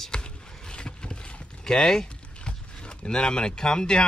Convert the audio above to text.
Okay, and then I'm gonna come down.